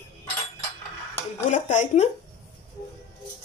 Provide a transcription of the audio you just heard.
البوله بتاعتنا.